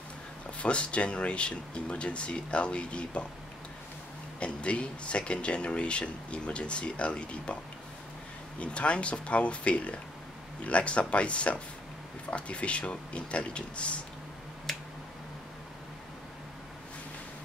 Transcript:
A first generation emergency LED bulb and the second generation emergency LED bulb. In times of power failure, it lights up by itself with artificial intelligence.